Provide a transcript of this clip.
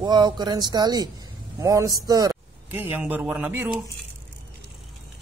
Wow, keren sekali. Monster. Oke, yang berwarna biru.